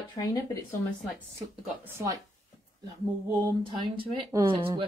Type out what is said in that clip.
Trainer, but it's almost like got a slight more warm tone to it, so it's working.